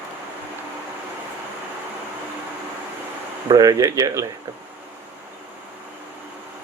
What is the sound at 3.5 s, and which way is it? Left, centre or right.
Speech, right.